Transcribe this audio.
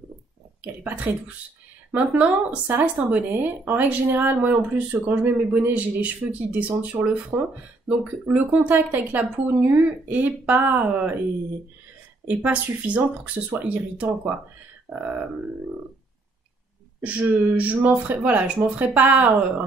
Qu'elle n'est pas très douce. Maintenant, ça reste un bonnet. En règle générale, moi en plus, quand je mets mes bonnets, j'ai les cheveux qui descendent sur le front. Donc le contact avec la peau nue est pas suffisant pour que ce soit irritant, quoi. Je m'en ferai, voilà, je m'en ferai pas.